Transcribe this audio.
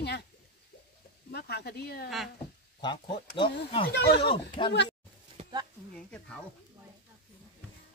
Nha. Bác khoảng đi. Khoảng khốt đó. Ôi ôi. Cái thảo.